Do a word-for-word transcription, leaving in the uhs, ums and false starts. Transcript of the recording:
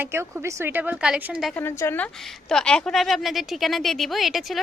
কেউ খুবই suitable collection দেখানোর জন্য। তো এখন আমি আপনাদের ঠিকানা দিয়ে দিব। এটা ছিল।